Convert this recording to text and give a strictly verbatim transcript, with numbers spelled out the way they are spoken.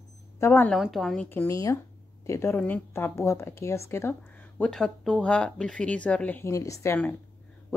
طبعا لو انتوا عاملين كمية تقدروا ان انتوا تعبوها باكياس كده وتحطوها بالفريزر لحين الاستعمال.